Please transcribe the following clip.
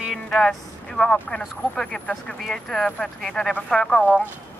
Sehen, dass überhaupt keine Skrupel gibt, dass gewählte Vertreter der Bevölkerung.